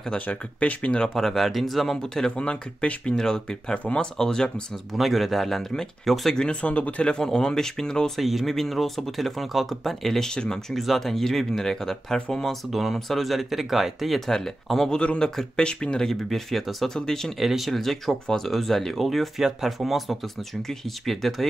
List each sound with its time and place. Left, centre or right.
0.3 s speech: left
1.0 s speech: centre
2.0 s speech: centre
3.2 s speech: centre
4.9 s speech: centre
6.3 s speech: centre
7.1 s speech: centre
8.2 s speech: centre
10.3 s speech: centre
10.7 s speech: centre
15.0 s speech: centre
16.1 s speech: centre
17.4 s speech: centre